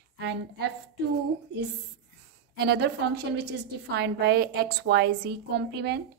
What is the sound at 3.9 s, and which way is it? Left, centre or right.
A woman's voice, right.